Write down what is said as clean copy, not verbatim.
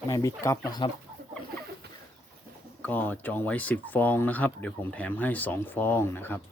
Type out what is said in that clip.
แม่บิ๊กกัปนะครับ ก็จองไว้ 10 ฟองนะครับ เดี๋ยวผมแถมให้ 2 ฟองนะครับ